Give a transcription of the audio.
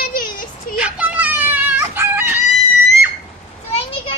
Do this to you. So when you go